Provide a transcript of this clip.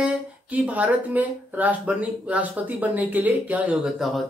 कि भारत में राष्ट्रपति बनने के लिए क्या योग्यता होती।